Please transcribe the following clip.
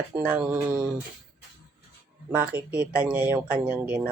At nang makikita niya yung kanyang ginawa.